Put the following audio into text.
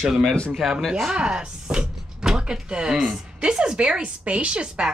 Show the medicine cabinet? Yes. Look at this. This is very spacious back.